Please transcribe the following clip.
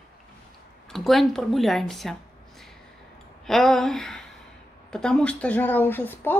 Куда-нибудь прогуляемся. Потому что жара уже спала.